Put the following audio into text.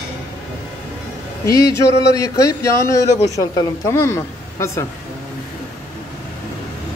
İyice oraları yıkayıp yağını öyle boşaltalım, tamam mı Hasan?